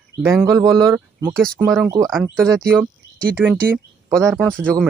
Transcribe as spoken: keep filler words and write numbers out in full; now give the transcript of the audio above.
Bengal bowler Mukesh କୁମାରଙ୍କୁ ଆନ୍ତର୍ଜାତୀୟ T twenty ପଦାର୍ପଣ ସୁଯୋଗ।